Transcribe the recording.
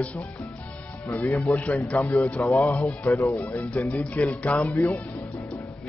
Eso. Me vi envuelto en cambio de trabajo, pero entendí que el cambio